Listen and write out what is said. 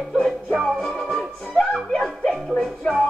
Tickling, John. Stop your tickling, John.